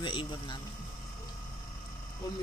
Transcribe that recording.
Na ibon namin.